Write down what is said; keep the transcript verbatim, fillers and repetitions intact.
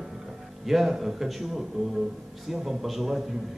Я хочу всем вам пожелать любви.